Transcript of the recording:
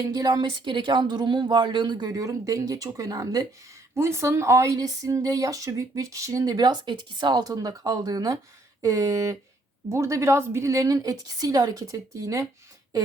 Dengelenmesi gereken durumun varlığını görüyorum. Denge çok önemli. Bu insanın ailesinde yaşça büyük bir kişinin de biraz etkisi altında kaldığını, burada biraz birilerinin etkisiyle hareket ettiğini,